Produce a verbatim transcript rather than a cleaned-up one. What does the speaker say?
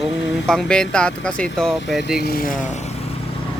Kung pangbenta kasi ito, pwedeng uh,